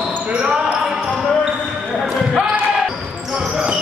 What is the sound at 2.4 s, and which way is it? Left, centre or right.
Basketball bounce, centre.